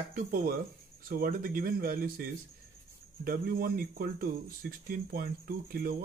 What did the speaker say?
Active power. So what are the given values is W1 equal to 16.2 kilowatt.